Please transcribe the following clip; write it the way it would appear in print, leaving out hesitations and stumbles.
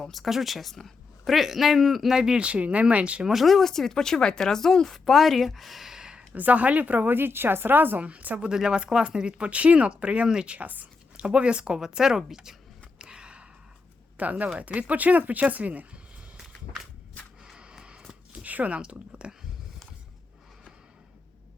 Скажу чесно. При найбільшій, найменшій можливості відпочивайте разом в парі. Взагалі проводіть час разом. Це буде для вас класний відпочинок, приємний час. Обов'язково це робіть. Так, давайте. Відпочинок під час війни. Що нам тут буде?